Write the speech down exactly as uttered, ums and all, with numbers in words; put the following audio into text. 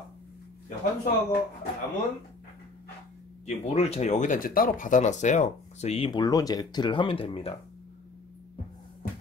환수하고 남은 이제 물을 제가 여기다 이제 따로 받아놨어요. 그래서 이 물로 이제 액트를 하면 됩니다.